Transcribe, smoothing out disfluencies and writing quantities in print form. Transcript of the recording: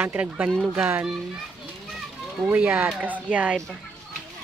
Ti nagbannogan. Puyat, kasdiay.